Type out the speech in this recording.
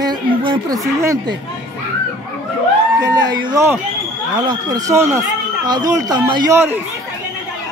Un buen presidente que le ayudó a las personas adultas mayores.